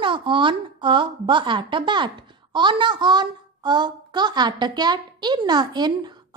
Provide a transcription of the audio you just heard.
On a, b at a bat. On a, c at a cat. In a in.